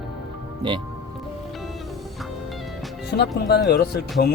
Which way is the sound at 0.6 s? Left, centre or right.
Centre.